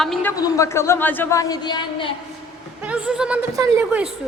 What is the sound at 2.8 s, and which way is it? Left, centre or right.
Speech, centre.